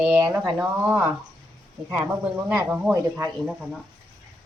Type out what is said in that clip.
งเนาะค่ะเนาะ นี่ค่ะ มาเบิ่งหนูนาก็โรยด้วยผักอีกเนาะค่ะเนาะ